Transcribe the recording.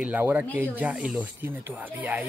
La hora que ya y los tiene todavía ahí.